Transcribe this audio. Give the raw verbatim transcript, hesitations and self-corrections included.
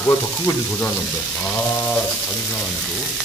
이번에 더 큰 걸 지금 도전합니다. 아, 다 이상하네 또.